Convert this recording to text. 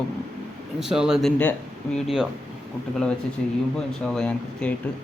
ഇൻഷാ അല്ലാഹ് ഇതിന്റെ വീഡിയോ കുട്ടികളെ വെച്ച് ചെയ്യുമ്പോൾ ഇൻഷാ അല്ലാഹ് ഞാൻ കൃത്യമായിട്ട്.